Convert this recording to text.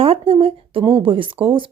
Тому обов'язково.